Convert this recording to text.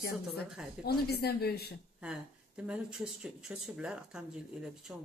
Hə, onu bizdən bölüşün. Hə, deməli köçüblər, atamgil elə bir ki,